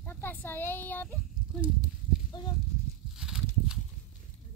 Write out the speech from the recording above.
پس یا بیا.